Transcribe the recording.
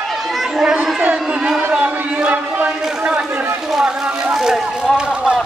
Hier een kleine gaatje geslagen aan de Laura.